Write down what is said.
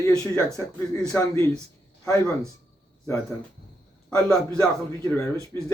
Yaşayacaksak biz insan değiliz. Hayvanız zaten. Allah bize akıl fikir vermiş. Biz de